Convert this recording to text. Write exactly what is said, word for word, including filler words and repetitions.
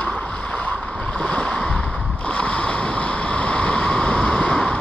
(no speech)